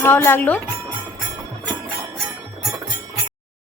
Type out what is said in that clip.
ভালো লাগলো।